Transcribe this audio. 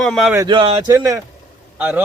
આવે જો આ છે ને આ.